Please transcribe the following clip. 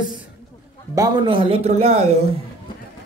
Vámonos al otro lado.